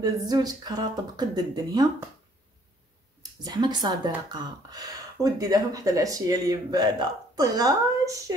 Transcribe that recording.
زوج كراطب قد الدنيا، زعما صداقه، وديناهم حتى العشية اليبانه طغاش.